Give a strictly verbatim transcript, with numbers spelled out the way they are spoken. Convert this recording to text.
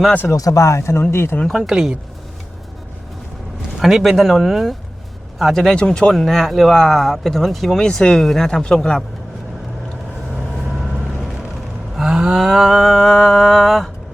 มาสะดวกสบายถนนดีถนนคอนกรีต อันนี้เป็นถนน อาจจะในชุมชนนะฮะหรือว่าเป็นถนนที่บ่มีสื่อนะท่านผู้ชมครับ อ่า